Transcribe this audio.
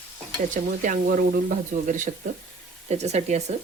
त्याच्यामुळे ते अंगावर उडून भाजू वगैरे शकतं, त्याच्यासाठी असं.